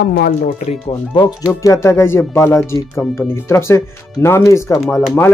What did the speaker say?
माल lottery cone box जो कि आता है ये बालाजी कंपनी की तरफ से, नाम ही इसका माला माल।